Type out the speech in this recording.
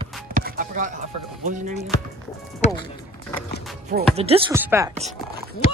I forgot. What was your name again? Bro, the disrespect. What?